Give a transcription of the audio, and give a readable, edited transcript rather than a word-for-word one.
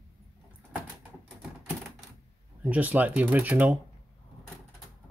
And just like the original,